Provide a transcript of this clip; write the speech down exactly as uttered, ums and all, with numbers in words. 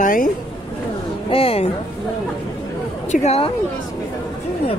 Ay? Eh. 違う。